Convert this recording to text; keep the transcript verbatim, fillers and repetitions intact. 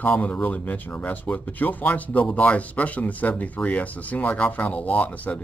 Common to really mention or mess with, but you'll find some double dies, especially in the seventy-three S. It seemed like I found a lot in the seventy.